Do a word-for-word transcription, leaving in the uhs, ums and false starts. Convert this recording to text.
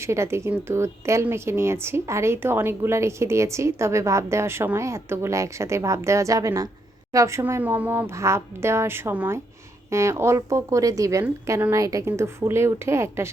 সেটাতে কিন্তু তেল মেখে নিয়েছি। আর এই তো অনেকগুলা রেখে দিয়েছি, তবে ভাপ দেওয়ার সময় এতগুলো একসাথে ভাপ দেওয়া যাবে না। সবসময় মোমো ভাপ দেওয়ার সময় অল্প করে দিবেন, কেননা এটা কিন্তু ফুলে উঠে একটা।